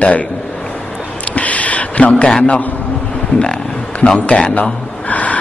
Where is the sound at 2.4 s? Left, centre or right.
Left.